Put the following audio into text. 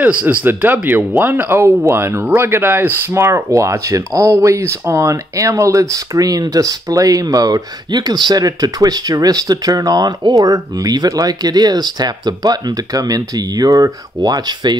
This is the W101 ruggedized smartwatch in always-on AMOLED screen display mode. You can set it to twist your wrist to turn on or leave it like it is. Tap the button to come into your watch face.